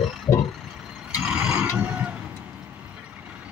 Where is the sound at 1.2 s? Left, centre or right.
Centre.